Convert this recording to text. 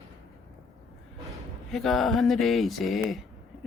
해가 하늘에 이제.